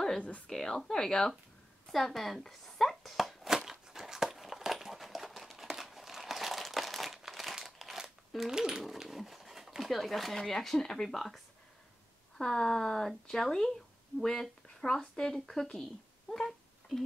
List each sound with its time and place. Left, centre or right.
0.5 s speech: centre
1.9 s a sound: centre
8.8 s speech: centre
12.4 s speech: centre